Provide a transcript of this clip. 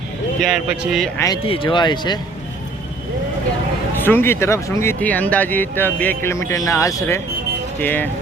ત્યાર પછી અહીંથી જવાય છે શૃંગી તરફ. શૃંગીથી અંદાજિત 2 કિલોમીટરના આશરે જે.